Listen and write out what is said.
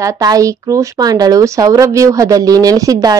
ತಾಯಿ ಕೂಷ್ಮಾಂಡಳು ಸೌರವ್ಯೂಹದಲ್ಲಿ ನೆಲೆಸಿದ್ದಾಳೆ.